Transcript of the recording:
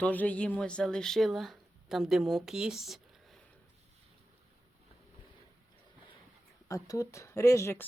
Теж їм ось залишила, там димок їсть. А тут рижик.